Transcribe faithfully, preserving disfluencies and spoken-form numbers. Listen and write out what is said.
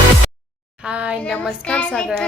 हाय, नमस्कार सगळ्यांना.